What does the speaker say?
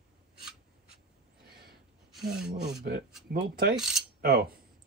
A little bit, a little tight. Oh.